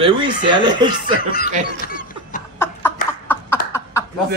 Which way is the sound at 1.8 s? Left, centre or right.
Left.